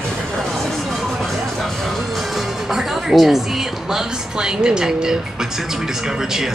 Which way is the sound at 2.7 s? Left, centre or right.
Centre.